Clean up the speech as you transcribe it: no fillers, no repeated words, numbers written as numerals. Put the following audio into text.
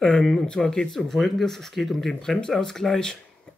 Und zwar geht es um Folgendes, es geht um den Bremsausgleich.